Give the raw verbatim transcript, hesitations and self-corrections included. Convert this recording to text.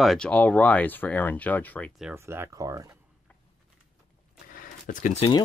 Judge, all rise for Aaron Judge right there for that card. Let's continue.